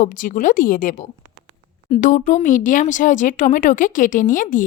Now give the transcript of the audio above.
সবজিগুলো দিয়ে দেব। দুটো মিডিয়াম সাইজের টমেটোকে কেটে নিয়ে দিয়ে।